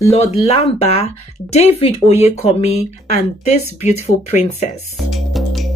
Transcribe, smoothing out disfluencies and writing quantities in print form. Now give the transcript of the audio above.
Lord Lamba, David Oyekanmi, and this beautiful princess.